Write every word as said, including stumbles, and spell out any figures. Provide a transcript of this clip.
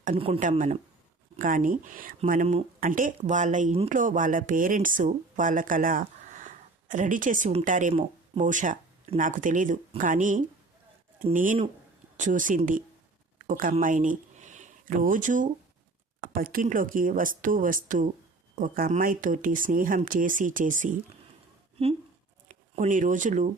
అనుకుంటాం మనం. కానీ మనము అంటే వాళ్ళ ఇంట్లో వాళ్ళ పేరెంట్స్ వాళ్ళకలా రెడీ చేసి ఉంటారేమో బహుశా, నాకు తెలీదు. కానీ నేను చూసింది ఒక అమ్మాయిని రోజూ పక్కింట్లోకి వస్తూ వస్తూ ఒక అమ్మాయితోటి స్నేహం చేసి చేసి కొన్ని రోజులు.